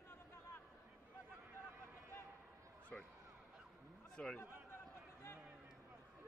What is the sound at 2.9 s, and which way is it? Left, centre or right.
Speech, left.